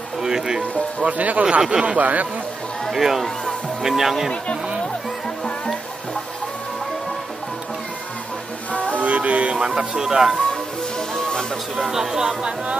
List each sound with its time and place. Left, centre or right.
0.2 s speech: right
1.0 s speech: right
1.6 s speech: right
2.0 s speech: right
2.9 s speech: centre
8.7 s music: left
9.0 s music: right
10.0 s speech: centre
11.1 s music: left
11.9 s speech: centre